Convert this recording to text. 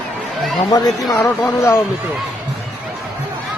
ભમર રેતીમાં આરોટવાનું જ આવે મિત્રો.